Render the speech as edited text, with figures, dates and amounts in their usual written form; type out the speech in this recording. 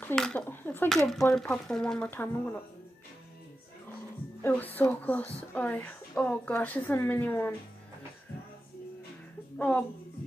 Please don't. If I get butter popcorn one more time, I'm gonna. It was so close. Alright. Oh gosh, it's a mini one. Oh.